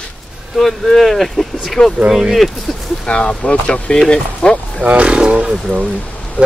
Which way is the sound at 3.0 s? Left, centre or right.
Left.